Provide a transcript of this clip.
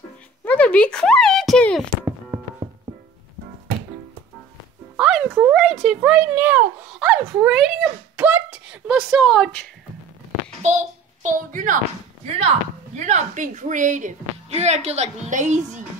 We're going to be creative. I'm creative right now. I'm creating a butt massage. Full, you're not being creative. You're acting like lazy.